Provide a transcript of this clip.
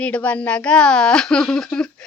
ಬನ್ನಗ.